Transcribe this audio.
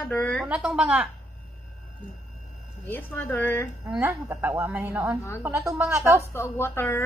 Mother. Kung natong banga. Yes, mother. Na, katawa man hinoon. Kung natong banga to. Sauce ko og water.